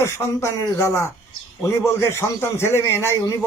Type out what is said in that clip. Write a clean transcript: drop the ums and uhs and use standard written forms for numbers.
সন্তানের জ্বালা। উনি বলছে সন্তান ছেলে মেয়ে নাই, উনি।